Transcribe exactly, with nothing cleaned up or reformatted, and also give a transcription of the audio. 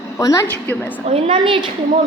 Oyundan çıkıyor mesela. Oyundan niye çıkayım oğlum?